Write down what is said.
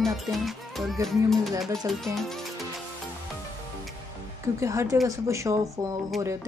आते हैं और गर्मियों में ज़्यादा चलते हैं, क्योंकि हर जगह से वो शो ऑफ हो रहे होते हैं।